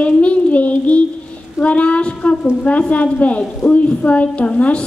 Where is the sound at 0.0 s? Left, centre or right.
Left.